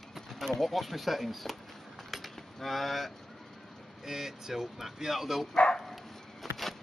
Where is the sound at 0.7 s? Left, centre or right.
Centre.